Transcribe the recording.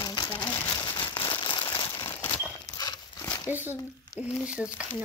Bag. This is kind